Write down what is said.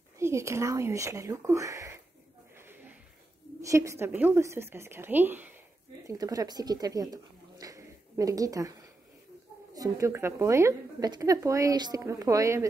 Taigi keliauju iš lėliukų. Šiaip stabilus, viskas gerai. Tik dabar apsikeitė vietom. Mergytė sunkiau kvėpuoja, bet kvėpuoja, išsikvėpuoja.